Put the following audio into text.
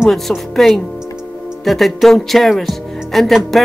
Moments of pain that I don't cherish and.